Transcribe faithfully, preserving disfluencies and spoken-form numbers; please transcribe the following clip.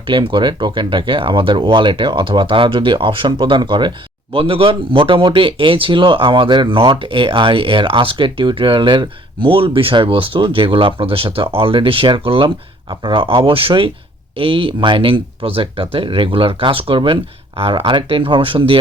Claim করে টোকেনটাকে আমাদের ওয়ালেটে, অথবা তারা যদি অপশন প্রদান করে। বন্ধুগণ, মোটামুটি এই ছিল আমাদের not AI এর আজকের টিউটোরিয়ালের মূল বিষয়বস্তু, যেগুলো আপনাদের সাথে অলরেডি শেয়ার করলাম। আপনারা অবশ্যই এই মাইনিং প্রজেক্টটাতে রেগুলার কাজ করবেন। আর আরেকটা ইনফরমেশন দিয়ে।